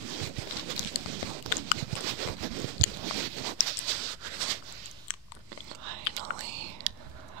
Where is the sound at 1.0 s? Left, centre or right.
Right.